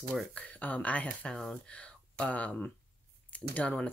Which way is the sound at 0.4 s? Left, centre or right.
Left.